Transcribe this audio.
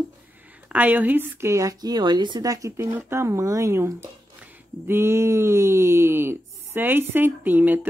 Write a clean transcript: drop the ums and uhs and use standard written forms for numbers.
Aí, eu risquei aqui, olha, esse daqui tem no tamanho de 6 centímetros.